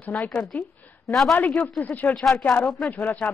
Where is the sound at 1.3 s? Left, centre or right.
Left.